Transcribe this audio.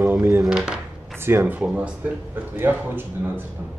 Omiljena cijan flomaster. Dakle, ja hoću da nacrtam.